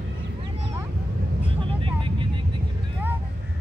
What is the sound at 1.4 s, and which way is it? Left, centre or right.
Vehicle, right.